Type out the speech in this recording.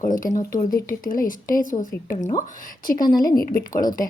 ನಾವು ತೊಳೆದಿಟ್ಟಿರ್ತೀವಲ್ಲ, ಎಷ್ಟೇ ಸೋಸಿಟ್ರೂ ಚಿಕನಲ್ಲೇ ನೀರು ಬಿಟ್ಕೊಳ್ಳುತ್ತೆ.